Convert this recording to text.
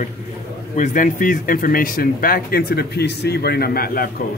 Which then feeds information back into the PC running on MATLAB code.